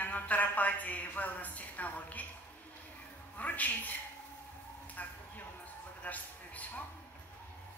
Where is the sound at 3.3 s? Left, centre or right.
Left.